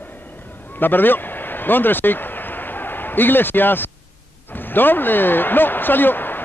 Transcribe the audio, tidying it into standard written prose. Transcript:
La perdió Gondrezick. Iglesias. Doble. No, salió.